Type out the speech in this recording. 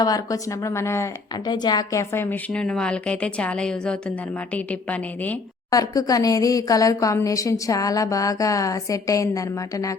Work వచ్చినప్పుడు మన అంటే జాక్ FI machine ఉన్న వాళ్ళకైతే చాలా యూజ్ అవుతుంది అనమాట ఈ టిప్ అనేది. వర్క్ అనేది కలర్ కాంబినేషన్ చాలా బాగా సెట్ అయింది అనమాట. నాకు.